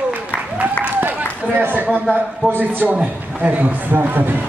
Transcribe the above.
Andrea, seconda posizione. Ecco,